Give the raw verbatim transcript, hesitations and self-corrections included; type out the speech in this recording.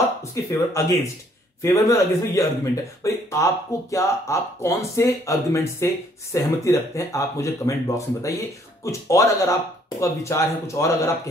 उसके favour against, favour में और अगेंस्ट में ये आर्गुमेंट है। भाई आपको क्या, आप कौन से आर्गुमेंट से सहमति रखते हैं, आप मुझे कमेंट बॉक्स में बताइए। कुछ और अगर आपका विचार है, कुछ और अगर आप।